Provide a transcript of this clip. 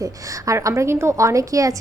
আর আমরা কিন্তু অনেকেই আছি।